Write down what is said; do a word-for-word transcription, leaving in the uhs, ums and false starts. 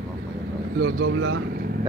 Los dobla.